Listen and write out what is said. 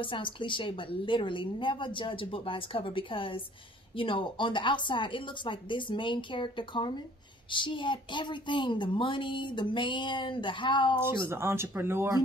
It sounds cliche, but literally never judge a book by its cover because, you know, on the outside, it looks like this main character, Carmen, she had everything. The money, the man, the house. She was an entrepreneur. You